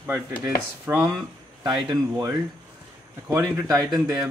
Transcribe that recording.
But it is from Titanworld. According to Titan, they have